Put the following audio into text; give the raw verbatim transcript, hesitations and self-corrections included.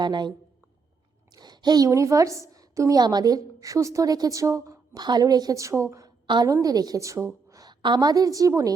জানাই। হে ইউনিভার্স, তুমি আমাদের সুস্থ রেখেছ, ভালো রেখেছ, আনন্দে রেখেছ। আমাদের জীবনে।